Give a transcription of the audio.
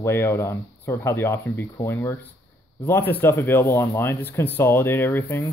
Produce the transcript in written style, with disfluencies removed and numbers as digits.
Layout on sort of how the OptionB cooling works. There's lots of stuff available online. Just consolidate everything.